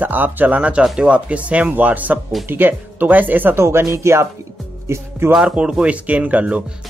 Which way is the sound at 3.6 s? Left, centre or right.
Right.